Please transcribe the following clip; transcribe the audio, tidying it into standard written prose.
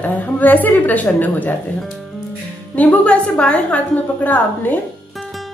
है, हम वैसे भी प्रसन्न हो जाते हैं। नींबू को ऐसे बाएं हाथ में पकड़ा आपने।